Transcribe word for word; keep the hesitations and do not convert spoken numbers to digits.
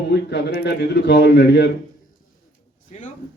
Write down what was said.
ఇంకా అదనంగా నిధులు కావాలని అడిగారు.